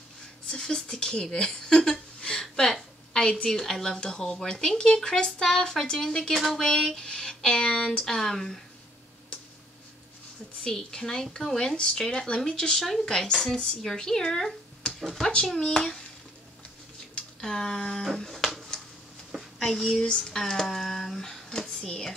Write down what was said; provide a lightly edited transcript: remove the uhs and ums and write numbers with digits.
Sophisticated. But I love the Holborn. Thank you, Krista, for doing the giveaway. And let's see, can I go in straight up? Let me just show you guys since you're here watching me. I use, let's see if